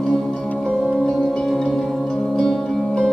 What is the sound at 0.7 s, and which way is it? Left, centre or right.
Music, centre.